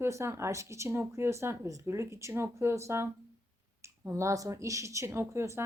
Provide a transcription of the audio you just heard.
Okuyorsan, aşk için okuyorsan, özgürlük için okuyorsan, ondan sonra iş için okuyorsan.